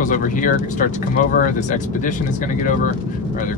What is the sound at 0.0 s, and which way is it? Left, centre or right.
Speech, left.